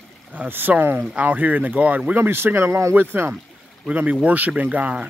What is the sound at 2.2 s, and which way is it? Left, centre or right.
Speech, right.